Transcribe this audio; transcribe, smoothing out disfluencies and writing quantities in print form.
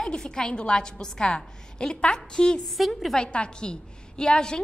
Ficar indo lá te buscar. Ele tá aqui, sempre vai estar aqui. E a gente